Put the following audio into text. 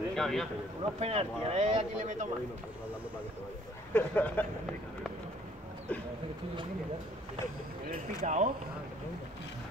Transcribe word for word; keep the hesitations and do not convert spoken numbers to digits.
Unos penaltis, a ver a quién le meto más. ¿El picao?